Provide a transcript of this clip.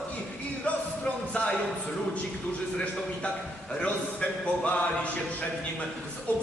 I roztrącając ludzi, którzy zresztą i tak rozstępowali się przed nim z